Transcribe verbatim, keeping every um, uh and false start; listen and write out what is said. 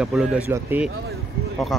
Tiga puluh dua zloty. Coca.